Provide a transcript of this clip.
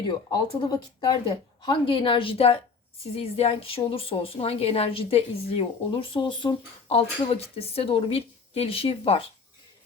Altılı vakitlerde hangi enerjide sizi izleyen kişi olursa olsun, hangi enerjide izliyor olursa olsun altılı vakitte size doğru bir gelişi var.